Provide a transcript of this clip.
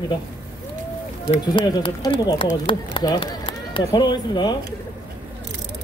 네, 죄송해요. 제가 팔이 너무 아파가지고. 자, 바로 가겠습니다.